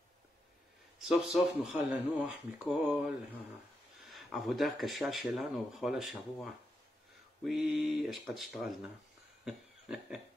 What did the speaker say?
סוף סוף נוכל לנוח מכל העבודה הקשה שלנו בכל השבוע. وي ايش قد اشتغلنا.